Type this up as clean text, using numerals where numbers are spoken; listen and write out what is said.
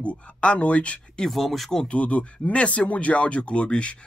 À noite e vamos com tudo nesse Mundial de Clubes.